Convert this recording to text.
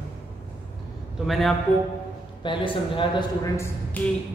तो मैंने आपको पहले समझाया था स्टूडेंट्स कि।